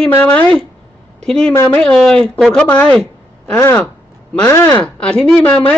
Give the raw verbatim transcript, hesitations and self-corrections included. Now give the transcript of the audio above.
มาไหม ที่นี่มาไหมเอ่ยกดเข้าไปอ้าวมาอ่าที่นี่มาไหม